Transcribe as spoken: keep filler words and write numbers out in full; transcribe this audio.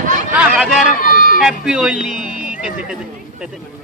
हाँ हैप्पी होली कहते कहते कहते।